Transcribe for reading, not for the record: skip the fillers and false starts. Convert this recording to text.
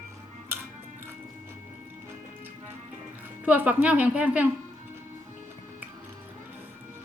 ถั่วฝักยาวแห้งแพงแพง